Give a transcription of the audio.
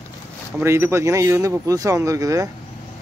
அப்புறம் இது பார்த்தீங்கன்னா இது வந்து இப்போ புதுசாக வந்திருக்குது.